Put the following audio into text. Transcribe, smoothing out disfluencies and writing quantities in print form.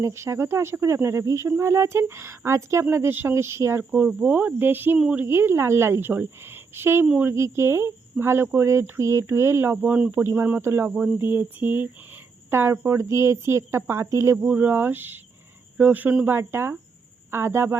অনেক স্বাগত। আশা করি আপনারা ভীষণ ভালো আছেন। আজকে আপনাদের সঙ্গে শেয়ার করব দেশি মুরগির লাল লাল ঝোল। সেই মুরগিকে ভালো করে ধুয়ে টুয়ে লবণ, পরিমাণ মতো লবণ দিয়েছি। তারপর দিয়েছি একটা পাতিলেবুর রস, রসুন বাটা, আদা বাটা।